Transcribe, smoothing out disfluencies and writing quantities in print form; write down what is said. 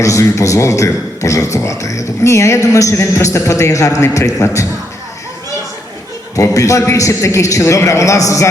Може собі дозволити пожартувати, я думаю. Ні, а я думаю, що він просто подає гарний приклад. Побільше. Побільше б таких чоловіків. Добре, у нас.